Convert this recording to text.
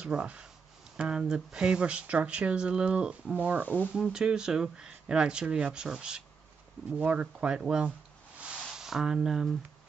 Rough, and the paper structure is a little more open too, so it actually absorbs water quite well. And